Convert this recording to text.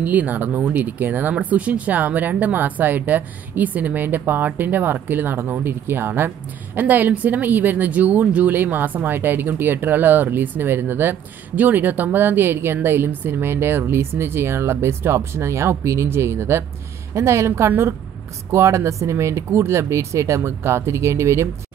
നടന്നുകൊണ്ടിരിക്കുകയാണ്. നമ്മുടെ സുഷിൻ ശ്യാം 2 മാസമായിട്ട് ഈ സിനിമേന്റെ പാട്ടിന്റെ വർക്കിൽ നടന്നുകൊണ്ടിരിക്കുകയാണ്. എന്തായാലും സിനിമ ഈ വരുന്ന ജൂൺ ജൂലൈ മാസമായിട്ടായിരിക്കും തിയേറ്ററുകളിൽ റിലീസിന് വരുന്നത്. ജൂൺ 29-ാം തീയതി ആയിരിക്കും എന്തായാലും സിനിമേന്റെ റിലീസിന് ചെയ്യാനുള്ള ബെസ്റ്റ് ഓപ്ഷൻ ഞാൻ ഒപ്പീനിയൻ ചെയ്യുന്നത്. എന്തായാലും കണ്ണൂർ സ്ക്വാഡ് എന്ന സിനിമേന്റെ കൂടുതൽ അപ്ഡേറ്റ്സ് ആയിട്ട് നമുക്ക് കാത്തിരിക്കേണ്ടി വരും.